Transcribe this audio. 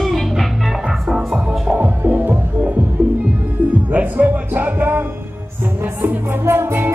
Let's go, bachata.